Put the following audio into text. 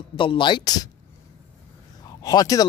The light? Haunting the